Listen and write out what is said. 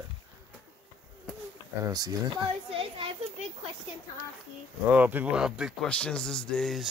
I don't see anything. Moses, I have a big question to ask you. Oh, people have big questions these days.